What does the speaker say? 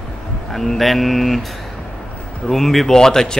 And then room भी बहुत अच्छा।